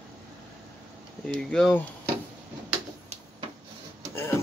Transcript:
There you go. And